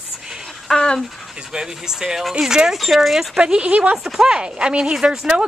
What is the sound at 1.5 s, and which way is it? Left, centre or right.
Speech, centre.